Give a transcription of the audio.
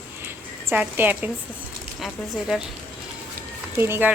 চারটে Apple cider vinegar.